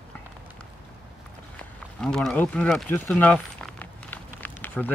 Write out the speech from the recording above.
I'm going to open it up just enough for